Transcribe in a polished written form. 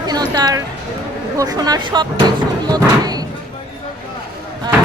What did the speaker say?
স্বাধীনতার ঘোষণা সব কিছুর মধ্যেই।